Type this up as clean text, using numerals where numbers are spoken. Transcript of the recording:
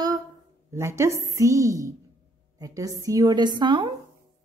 Letter C. Letter C யோட sound.